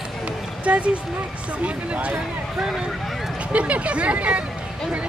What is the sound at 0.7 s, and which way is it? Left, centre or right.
Speech, right.